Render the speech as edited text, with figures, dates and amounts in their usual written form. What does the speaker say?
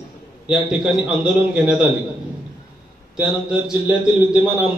या ठिकाणी आंदोलन घेण्यात आले. त्यानंतर जिल्ह्यातील विद्यमान.